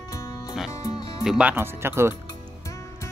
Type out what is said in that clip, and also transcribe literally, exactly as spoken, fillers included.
Đấy, tiếng bass nó sẽ chắc hơn.